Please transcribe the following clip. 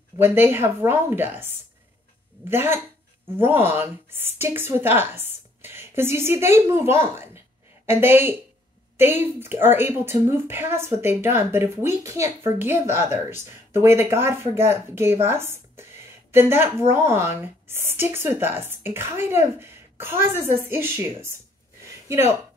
When they have wronged us, that wrong sticks with us. Because you see, they move on and they are able to move past what they've done. But if we can't forgive others the way that God forgave us, then that wrong sticks with us and kind of causes us issues. You know,